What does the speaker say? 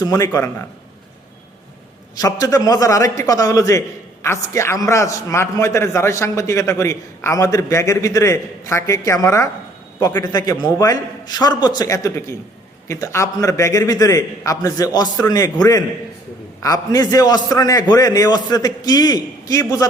মনে করে না। সবচেয়ে মজার আরেকটি কথা হলো যে আজকে আমরা মাঠ ময়দানে যারাই সাংবাদিকতা করি, আমাদের ব্যাগের ভিতরে থাকে ক্যামেরা, পকেটে থাকে মোবাইল, সর্বোচ্চ এতটুকুই। কিন্তু আপনার ব্যাগের ভিতরে আপনি যে অস্ত্র নিয়ে ঘুরেন, আপনি যে অস্ত্র নিয়ে ঘুরেন, এই অস্ত্রতে কি কি বোঝা।